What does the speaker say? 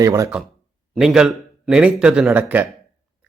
வணக்கம். நீங்கள் நினைத்தது நடக்க.